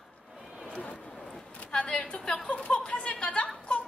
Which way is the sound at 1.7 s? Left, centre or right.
Left.